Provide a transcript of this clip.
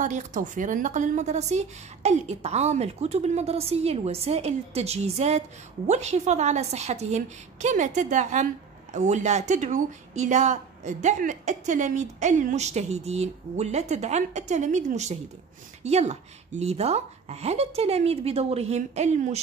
طريق توفير النقل المدرسي، الإطعام، الكتب المدرسية، الوسائل، التجهيزات، والحفاظ على صحتهم. كما تدعم ولا تدعو إلى دعم التلاميذ المجتهدين ولا تدعم التلاميذ المجتهدين. يلا، لذا على التلاميذ بدورهم.